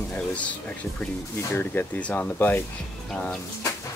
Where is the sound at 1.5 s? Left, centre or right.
Left.